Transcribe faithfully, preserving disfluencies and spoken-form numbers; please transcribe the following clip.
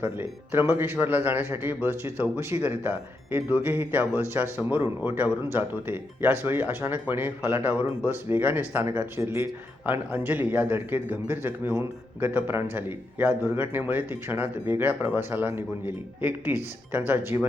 उतरले. त्र्यंबकेश्वरला जाण्यासाठी बसची चौकशीकरिता हे दोघेही त्या बसच्या समोरून ओट्यावरून जात होते. याचवेळी अचानकपणे फलाटावरून बस वेगाने स्थानकात शिरली आणि अंजली या धडकेत गंभीर जखमी होऊन गतप्राण झाली. या दुर्घटनेमुळे ती क्षणात वेगळ्या प्रवासाला निघून गेली. एकटीच त्यांचा जीवन.